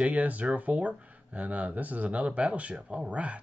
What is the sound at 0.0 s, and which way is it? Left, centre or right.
Speech, right.